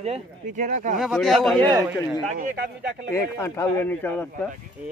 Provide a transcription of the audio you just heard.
पीछे रखा। एक हाथ हुए नहीं चलता।